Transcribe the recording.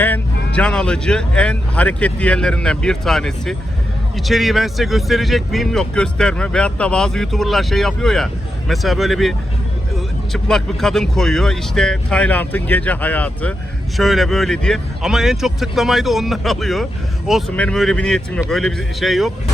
En can alıcı, en hareketli yerlerinden bir tanesi. İçeriği ben size gösterecek miyim? Yok, gösterme. Veyahut da bazı YouTuber'lar şey yapıyor ya. Mesela böyle bir çıplak bir kadın koyuyor. İşte Tayland'ın gece hayatı şöyle böyle diye. Ama en çok tıklamayı da onlar alıyor. Olsun, benim öyle bir niyetim yok. Öyle bir şey yok.